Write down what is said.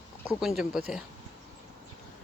구근 좀 보세요.